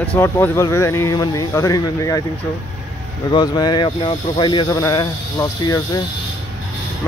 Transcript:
It's not possible with any human being, other human being, I think so, because मैंने अपना profile ही ऐसा बनाया है लास्ट year से।